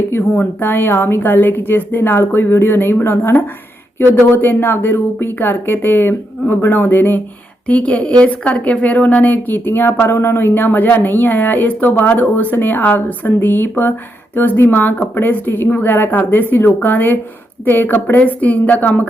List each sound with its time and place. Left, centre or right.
0.1 s a woman's voice: left
7.7 s a woman's voice: centre